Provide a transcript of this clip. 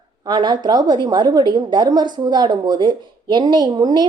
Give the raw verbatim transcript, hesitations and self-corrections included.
ஆனால் திரௌபதி மறுபடியும் தர்மர் சூதாடும் போது என்னை முன்னே.